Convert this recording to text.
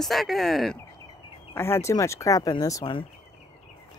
Second. I had too much crap in this one.